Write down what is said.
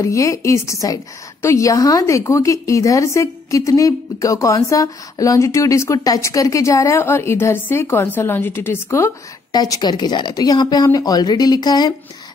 ये east side. तो यहां देखो कि इधर से कितने कौन सा लॉन्जिट्यूड इसको टच करके जा रहा है और इधर से कौन सा लॉन्जिट्यूड इसको टच करके जा रहा है। तो यहाँ पे हमने ऑलरेडी लिखा है।